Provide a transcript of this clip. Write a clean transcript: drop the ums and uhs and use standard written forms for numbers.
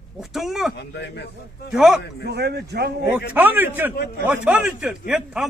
Уктуңбу? Андай эмес. Жок. Жок, эми жаңы. Ошон үчүн мен.